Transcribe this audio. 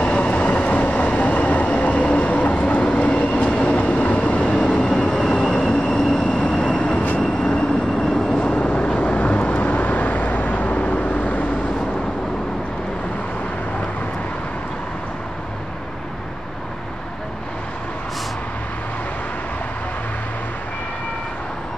(no speech)